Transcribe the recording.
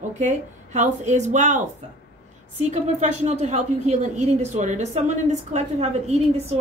Okay? Health is wealth. Seek a professional to help you heal an eating disorder. Does someone in this collective have an eating disorder?